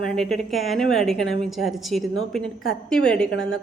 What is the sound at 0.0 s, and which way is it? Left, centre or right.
A woman's voice, centre.